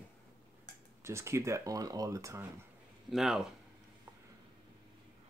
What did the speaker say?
Just keep that on all the time. Now,